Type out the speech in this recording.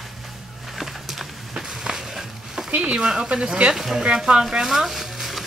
Pete, you want to open this gift from Grandpa and Grandma?